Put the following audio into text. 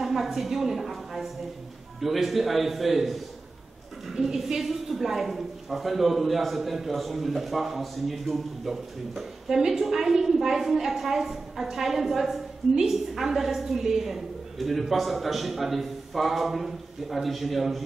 Nach Mazedonien abreiste. De rester à Éphèse, In Ephesus zu bleiben, afin d'ordonner à certaines personnes de ne pas enseigner d'autres doctrines. Damit du einigen Weisungen erteilen sollst, nichts anderes zu lehren. Et de ne pas s'attacher à des fables et à des généalogies.